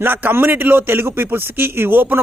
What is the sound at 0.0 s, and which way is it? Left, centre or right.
A man's voice, right.